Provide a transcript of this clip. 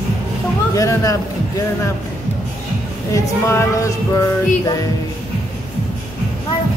Get a napkin, get a napkin. It's Milo's birthday.